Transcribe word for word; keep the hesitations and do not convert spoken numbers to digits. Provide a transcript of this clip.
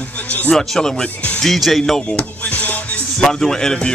We are chilling with D J Noble. About to do an interview.